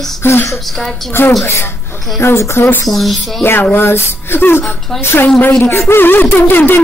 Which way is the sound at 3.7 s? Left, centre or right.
Left.